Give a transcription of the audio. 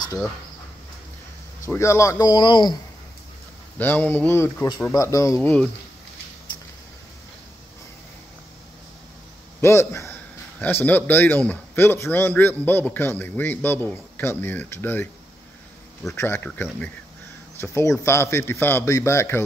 Stuff. So we got a lot going on down on the wood. Of course, we're about done with the wood. But that's an update on the Phillips Run Drip and Bubble Company. We ain't Bubble Company in it today. We're Tractor Company. It's a Ford 555B backhoe.